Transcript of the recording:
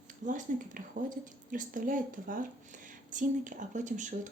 Власники приходять, розставляють товар, цінники, а потім швидко.